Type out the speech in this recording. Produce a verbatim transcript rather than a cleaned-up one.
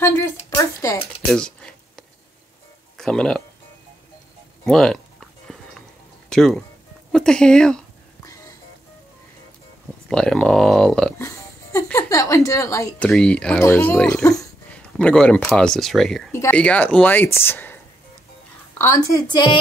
hundredth birthday. Is coming up. One, two. What the hell? Let's light them all up. That one didn't light. Three hours later. I'm gonna go ahead and pause this right here. You got, we got lights. On today.